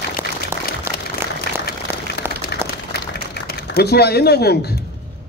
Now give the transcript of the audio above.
Und zur Erinnerung,